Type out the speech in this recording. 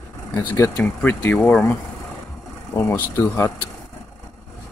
It's getting pretty warm, almost too hot.